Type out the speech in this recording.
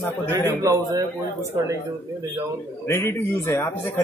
आपको दिख रहे होंगे, रेडी ब्लाउज है, कोई कुछ करने की जरूरत नहीं, ले जाओ। Ready to use है, आप इसे।